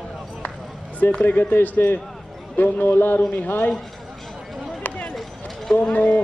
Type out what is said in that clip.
Se pregătește domnul Olaru Mihai. Domnul